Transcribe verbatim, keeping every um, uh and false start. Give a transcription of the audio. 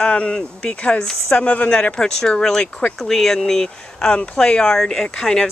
Um, because some of them that approached her really quickly in the um, play yard, it kind of